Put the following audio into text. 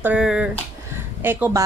Eco bag.